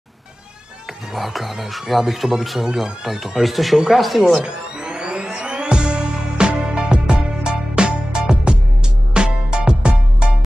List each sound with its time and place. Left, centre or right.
1.1 s speech: centre
4.4 s music: right